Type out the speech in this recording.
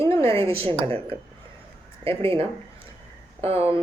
இன்னும் நிறைய விஷயங்கள் இருக்குது. எப்படின்னா,